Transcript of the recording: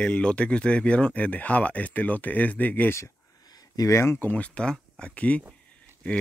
El lote que ustedes vieron es de Java, este lote es de Geisha. Y vean cómo está aquí.